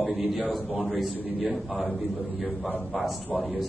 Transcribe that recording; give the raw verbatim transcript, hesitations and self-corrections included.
In India, I was born, raised in India. I've been living here for the past twelve years.